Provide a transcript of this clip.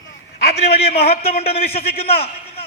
അതിന് വലിയ മഹത്വമുണ്ടെന്ന് വിശ്വസിക്കുന്ന.